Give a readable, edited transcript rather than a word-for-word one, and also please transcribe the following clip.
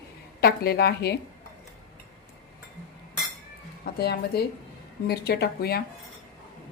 टाकलेला आहे. आता यामध्ये मिरच्या टाकूया.